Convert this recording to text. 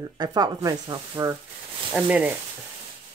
I fought with myself for a minute.